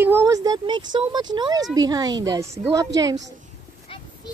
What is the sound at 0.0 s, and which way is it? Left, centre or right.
Speech, centre.